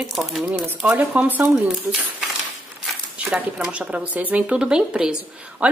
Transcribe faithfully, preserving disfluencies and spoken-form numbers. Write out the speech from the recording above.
Unicórnio, meninas. Olha como são lindos. Vou tirar aqui pra mostrar pra vocês. Vem tudo bem preso. Olha.